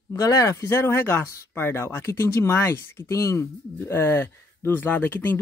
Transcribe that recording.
Galera, fizeram o regaço, pardal. Aqui tem demais. Aqui tem, dos lados aqui tem